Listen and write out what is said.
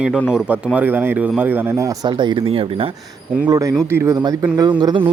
இன்னும் ஒரு 10 மார்க் தானே, 20 மார்க் தானேன்னு அசால்ட்டாக இருந்தீங்க அப்படின்னா உங்களுடைய 120 மதிப்பெண்கள்ங்கிறது.